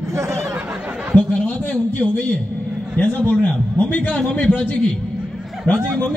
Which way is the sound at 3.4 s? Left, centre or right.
Left.